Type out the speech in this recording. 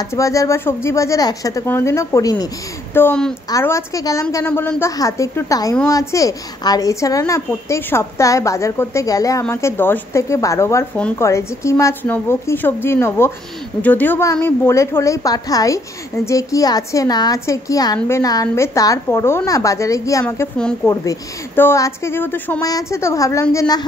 মাছ বাজার বা সবজি বাজার একসাথে কোনোদিনও করিনি। তো আরও আজকে গেলাম কেন বলুন তো, হাতে একটু টাইমও আছে, আর এছাড়া না প্রত্যেক সপ্তাহে বাজার করতে গেলে আমাকে 10 থেকে 12 বার ফোন করে যে কী মাছ নেবো, কী সবজি নেবো। যদিও বা আমি বলে ঠলেই পাঠাই যে কি আছে না আছে, কি আনবে না আনবে, তারপরেও না বাজারে গিয়ে আমাকে ফোন করবে। তো আজকে যেহেতু সময় আছে তো ভাবলাম যে না।